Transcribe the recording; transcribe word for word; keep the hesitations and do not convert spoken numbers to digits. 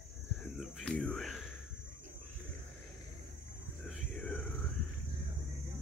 And the view. The view.